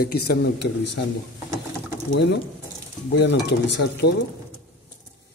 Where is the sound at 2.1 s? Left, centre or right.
Left.